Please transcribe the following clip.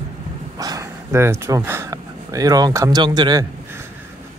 네, 좀 이런 감정들에.